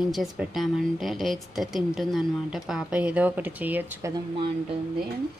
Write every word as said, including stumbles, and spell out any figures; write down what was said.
చేసి పెట్టామంటే లేచితే తింటుంది అనమాట. పాప ఏదో ఒకటి చేయొచ్చు కదమ్మా అంటుంది.